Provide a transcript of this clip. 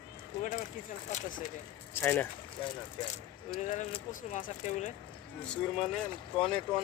ওটা আবার কি জাল পাতাছে এটা? চাইনা। China, China. ওইটা জালে বলে প্রচুর মাছ আটকে বলে। প্রচুর মানে টনে টনে।